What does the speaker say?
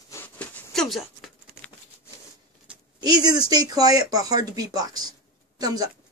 Thumbs up. Easy to stay quiet, but hard to beatbox. Thumbs up.